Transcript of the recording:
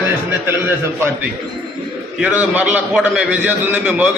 చేసింది తెలుగుదేశం పార్టీ. ఈరోజు మరలా కూటమి విజయదుందుభి మోగి.